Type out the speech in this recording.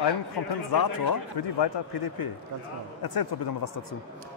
Ein Kompensator für die Walther PDP, ganz genau. Erzählt doch bitte mal was dazu.